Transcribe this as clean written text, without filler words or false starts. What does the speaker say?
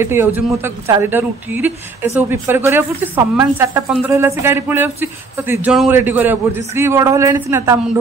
ହେଇଯାଉଛି। ମୁଁ ତ 4ଟାରୁ ଉଠିକିରି ଏସବୁ ପ୍ରିପେୟାର କରିବାକୁ ପଡ଼ୁଛି। ସମାନ 4:15 ହେଲା ସେ ଗାଡ଼ି ପଳେଇ ଆସୁଛି, ତ 2 ଜଣଙ୍କୁ ରେଡ଼ି କରିବାକୁ ପଡ଼ୁଛି। ଶ୍ରୀ ବଡ଼ ହେଲାଣି ସିନା, ତା ମୁଣ୍ଡ।